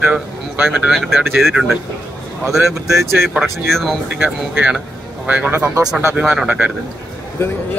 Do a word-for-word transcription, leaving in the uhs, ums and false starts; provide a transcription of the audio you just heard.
മമ്മൂക്കായും മറ്റെല്ലാം കൃത്യമായിട്ട് ചെയ്തിട്ടുണ്ട്. അതിൽ പ്രത്യേകിച്ച് ഈ പ്രൊഡക്ഷൻ ചെയ്തത് മമ്മൂട്ടി മമ്മൂക്കയാണ്. അപ്പോൾ വളരെ സന്തോഷമുണ്ട്, അഭിമാനമുണ്ട് അക്കാര്യത്തിൽ. ഇത് ഈ.